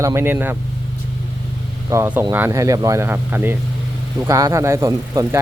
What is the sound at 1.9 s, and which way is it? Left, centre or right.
Speech, centre.